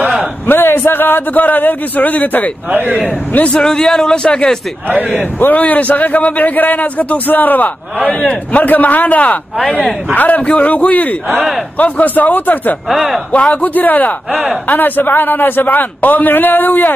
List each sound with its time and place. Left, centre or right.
0.5 s a man's voice: left
3.5 s speech: centre
5.4 s a man's voice: left
8.1 s a man's voice: left
13.3 s a man's voice: left
14.3 s speech: right
14.7 s a man's voice: left